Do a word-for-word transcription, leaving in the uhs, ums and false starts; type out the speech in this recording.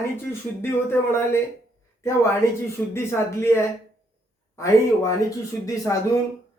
वाणीची शुद्धी होते म्हणाले, त्या वाणीची शुद्धी साधली आहे आणि वाणीची शुद्धी साधून.